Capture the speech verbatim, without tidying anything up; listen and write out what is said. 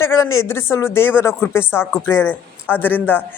ಎದುರಿಸಲು ದೇವರ ಕೃಪೆ ಸಾಕು ಪ್ರಿಯರೇ. ಆದ್ದರಿಂದ.